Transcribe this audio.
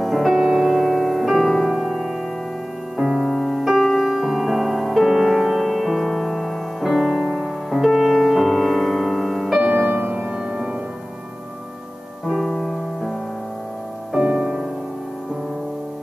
(no speech)